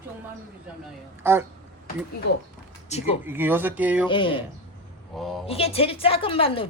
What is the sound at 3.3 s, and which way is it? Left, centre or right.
Speech, centre.